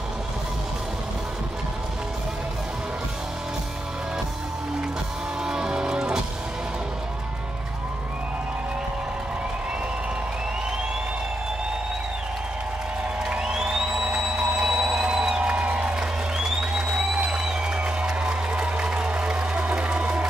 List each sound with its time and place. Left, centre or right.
5.4 s music: centre
13.2 s music: centre
15.9 s music: centre